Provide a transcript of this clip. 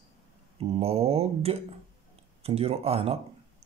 Log كنديرو a هنا.